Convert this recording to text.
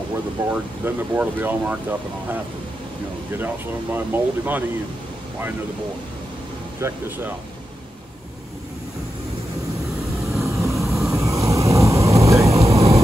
Where the board, then the board will be all marked up and I'll have to, you know, get out some of my moldy money and buy another board. Check this out. Okay.